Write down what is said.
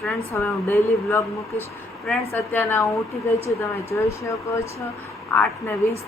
Friends, હવે હું daily vlog મૂકીશ. ફ્રેન્ડ્સ, અત્યારના હું ઉઠી ગઈ છું, તમે જોઈ શકો છો, 8:20.